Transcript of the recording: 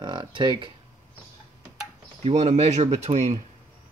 You want to measure between